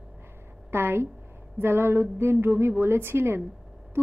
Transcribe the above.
তাই Jalaluddin Rumi বলেছিলেন,